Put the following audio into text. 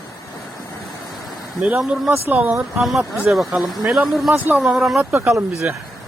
Melanur nasıl avlanır anlat bize bakalım. Melanur nasıl avlanır anlat bakalım bize.